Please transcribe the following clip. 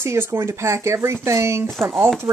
She is going to pack everything from all three.